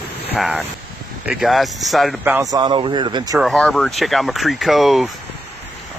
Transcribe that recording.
Packed. Hey guys, decided to bounce on over here to Ventura Harbor and check out McCree Cove.